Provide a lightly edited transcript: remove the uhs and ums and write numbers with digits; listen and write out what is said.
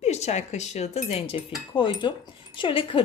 Bir çay kaşığı da zencefil koydum. Şöyle